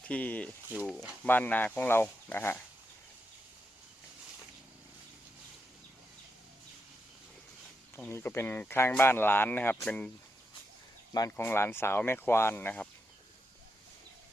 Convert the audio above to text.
ที่อยู่บ้านนาของเรานะฮะ ตรงนี้ก็เป็นข้างบ้านหลานนะครับ เป็น บ้านของหลานสาวแม่ควานนะครับ